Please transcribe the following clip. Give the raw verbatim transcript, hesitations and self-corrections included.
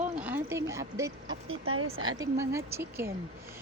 Ang ating update, update tayo sa ating mga chicken.